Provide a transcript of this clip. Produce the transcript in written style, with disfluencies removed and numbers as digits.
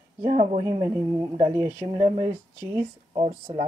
यहाँ वही मैंने डाली है शिमला मिर्च, चीज़ और सलाद।